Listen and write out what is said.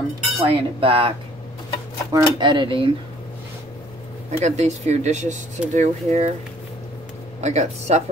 I'm playing it back when I'm editing. I got these few dishes to do here. I got supper.